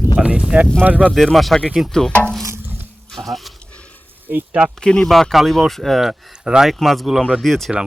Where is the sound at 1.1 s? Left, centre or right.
Centre.